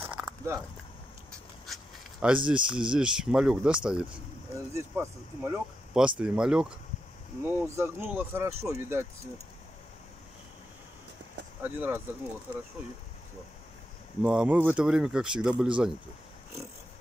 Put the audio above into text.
Да. А здесь малек, да, стоит? Здесь паста и малек. Паста и малек. Ну, загнуло хорошо, видать. Один раз загнуло хорошо и все. Ну, а мы в это время, как всегда, были заняты.